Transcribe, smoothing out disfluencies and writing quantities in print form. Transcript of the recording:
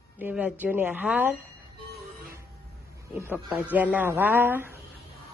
દેવરાજ્યોને આહાર, એ પપ્પા જ્યાં નાવા.